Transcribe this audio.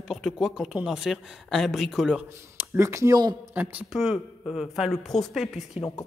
N'importe quoi quand on a affaire à un bricoleur. Le client, un petit peu, enfin le prospect, puisqu'il est encore